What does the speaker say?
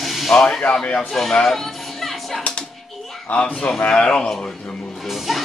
Oh, he got me. I'm so mad. I'm so mad. I don't know what the moves do.